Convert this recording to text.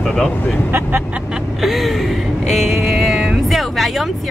הסתדרתי. זהו, והיום.